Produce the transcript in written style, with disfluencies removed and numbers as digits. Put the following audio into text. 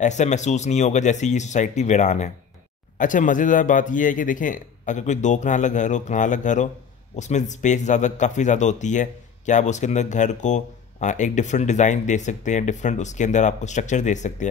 ऐसा महसूस नहीं होगा जैसे ये सोसाइटी वीरान है। अच्छा, मज़ेदार बात यह है कि देखें, अगर कोई 2 कनाल घर हो, कनाल घर हो, उसमें स्पेस ज़्यादा काफ़ी ज़्यादा होती है कि आप उसके अंदर घर को एक डिफरेंट डिज़ाइन दे सकते हैं, डिफरेंट उसके अंदर आपको स्ट्रक्चर दे सकते हैं।